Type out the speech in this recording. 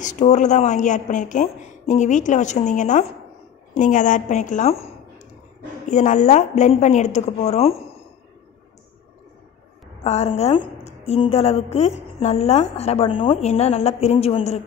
ஸ்டோரில் தான் வாங்கி ஆட் பண்ணியிருக்கேன். நீங்கள் வீட்டில் வச்சுருந்தீங்கன்னா நீங்கள் அதை ஆட் பண்ணிக்கலாம். இதை நல்லா பிளெண்ட் பண்ணி எடுத்துக்க போகிறோம். பாருங்கள், இந்த அளவுக்கு நல்லா அரைபடணும். ஏன்னா நல்லா பிரிஞ்சு வந்திருக்கு.